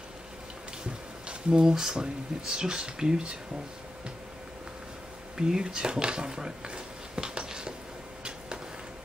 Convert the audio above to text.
Mostly, it's just beautiful, beautiful fabric.